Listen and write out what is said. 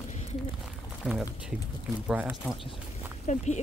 And we have two fucking bright ass torches. Then Peter.